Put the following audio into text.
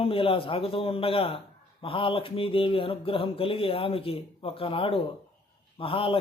ఇలా సాగుతూ ఉండగా మహాలక్ష్మీదేవి అనుగ్రహం కలిగి ఆమెకి ఒకనాడు.